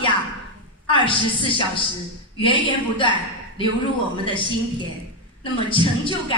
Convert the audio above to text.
样，24小时源源不断流入我们的心田，那么成就感。